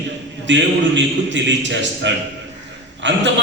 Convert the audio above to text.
దేవుడు నీకు తెలియచేస్తాడు. అంత.